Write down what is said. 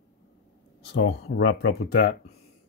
So I'll wrap it up with that.